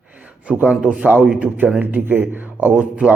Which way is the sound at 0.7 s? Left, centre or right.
Right.